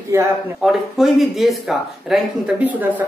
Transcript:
किया है अपने। और कोई भी देश का रैंकिंग तभी सुधर सकता।